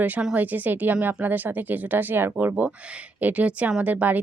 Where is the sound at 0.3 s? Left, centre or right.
Right.